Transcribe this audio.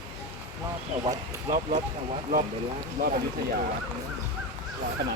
รอบ วัดรอบ รอบอยุธยา ขนาด